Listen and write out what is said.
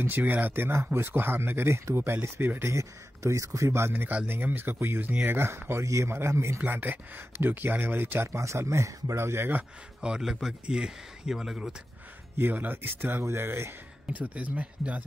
पंछी वगैरह आते हैं ना, वो इसको हार्म ना करे, तो वो पहले से भी बैठेंगे, तो इसको फिर बाद में निकाल देंगे हम, इसका कोई यूज़ नहीं आएगा। और ये हमारा मेन प्लांट है जो कि आने वाले 4-5 साल में बड़ा हो जाएगा और लगभग ये वाला ग्रोथ, ये वाला इस तरह का हो जाएगा। ये होते हैं इसमें जहाँ से।